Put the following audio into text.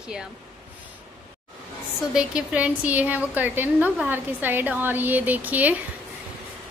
देखिए आप। सो देखिए फ्रेंड्स, ये है वो कर्टन ना बाहर की साइड, और ये देखिए।